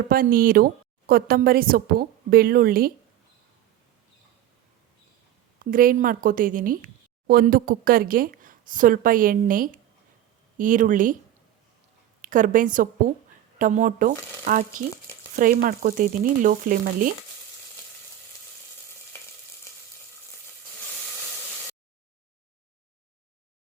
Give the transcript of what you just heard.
ಸ್ವಲ್ಪ ನೀರು, ಕೊತ್ತಂಬರಿ ಸೊಪ್ಪು, ಬೆಳ್ಳುಳ್ಳಿ ಗ್ರೈಂಡ್ ಮಾಡ್ಕೋತಿದ್ದೀನಿ. ಒಂದು ಕುಕ್ಕರ್ಗೆ ಸ್ವಲ್ಪ ಎಣ್ಣೆ, ಈರುಳ್ಳಿ, ಕರ್ಬೇವಿನ ಸೊಪ್ಪು, ಟೊಮೊಟೊ ಹಾಕಿ ಫ್ರೈ ಮಾಡ್ಕೋತಿದ್ದೀನಿ ಲೋ ಫ್ಲೇಮಲ್ಲಿ.